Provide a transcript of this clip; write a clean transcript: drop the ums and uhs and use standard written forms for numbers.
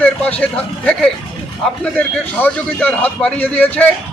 পাশে থেকে আপনাদেরকে সহযোগিতার হাত বাড়িয়ে দিয়েছে।